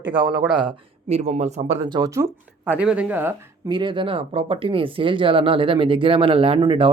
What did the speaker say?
కావాలన్నా కూడా మీరు మమ్మల్ని సంప్రదించవచ్చు. అదేవిధంగా మీరు ఏదైనా ప్రాపర్టీని సేల్ చేయాలన్నా లేదా మీ దగ్గర ఏమైనా ల్యాండ్ నుండి.